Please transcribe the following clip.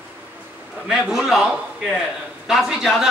मैं भूल रहा हूं कि काफी ज्यादा।